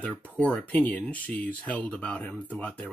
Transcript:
Poor opinion she's held about him throughout their